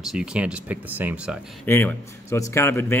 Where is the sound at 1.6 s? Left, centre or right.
Centre.